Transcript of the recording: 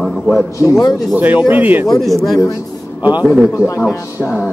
Where Jesus The word is Say obedient. The word is reverence. Divinity outshine.